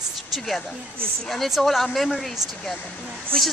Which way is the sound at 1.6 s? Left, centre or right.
Centre.